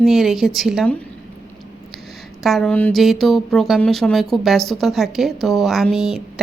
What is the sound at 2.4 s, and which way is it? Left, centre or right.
Speech, centre.